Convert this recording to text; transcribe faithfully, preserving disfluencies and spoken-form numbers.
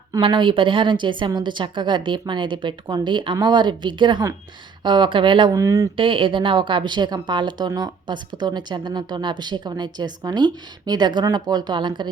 మనం ఈ పరిహారం చేసే ముందు చక్కగా దీపం అనేది పెట్టుకోండి. అమ్మవారి విగ్రహం ఒకవేళ ఉంటే ఏదైనా ఒక అభిషేకం పాలతోనో పసుపుతోనో చందనంతోనో అభిషేకం అనేది చేసుకొని మీ దగ్గర ఉన్న పూలతో అలంకరించి.